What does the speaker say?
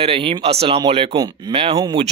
रहीम, अस्सलाम वालेकुम। मैं हूं।